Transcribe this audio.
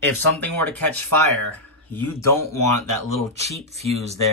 If something were to catch fire, you don't want that little cheap fuse there.